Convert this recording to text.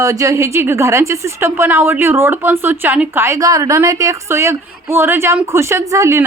जे ह्याची घरांची सिस्टम पण आवडली, रोड पण स्वच्छ आणि काय गार्डन आहे ते एक सो एक. पोरं जाम खुशच झाली ना.